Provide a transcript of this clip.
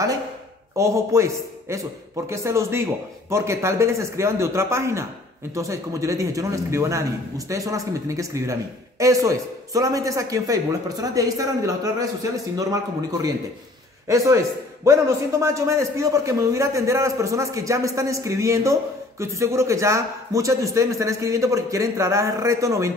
¿Vale? Ojo pues, eso. ¿Por qué se los digo? Porque tal vez les escriban de otra página. Entonces, como yo les dije, yo no le escribo a nadie. Ustedes son las que me tienen que escribir a mí. Eso es. Solamente es aquí en Facebook. Las personas de Instagram y de las otras redes sociales, sí, normal, común y corriente. Eso es. Bueno, no siento más, yo me despido porque me voy a ir a atender a las personas que ya me están escribiendo. Que estoy seguro que ya muchas de ustedes me están escribiendo porque quieren entrar al reto 90.